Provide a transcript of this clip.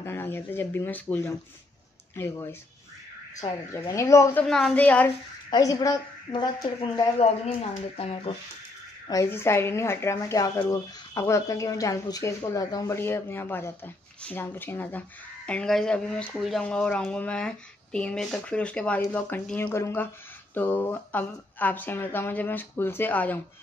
लग जाता है जब भी मैं स्कूल जाऊँ। देखो गाइस साइड जब नहीं व्लॉग तो बना दे यार, ऐसे बड़ा बड़ा चिड़कुंडा है, व्लॉग ही नहीं बना देता मेरे को। ऐसी साइड ही नहीं हट रहा, मैं क्या करूँ। आपको लगता है कि मैं जान पूछ के इसको लाता हूँ, बट ये अपने आप आ जाता है, जान पूछ के नहीं आता। एंड गाइस अभी मैं स्कूल जाऊँगा और आऊँगा मैं 3 बजे तक, फिर उसके बाद ही व्लॉग कंटिन्यू करूँगा। तो अब आपसे मिलता हूँ जब मैं स्कूल से आ जाऊँ।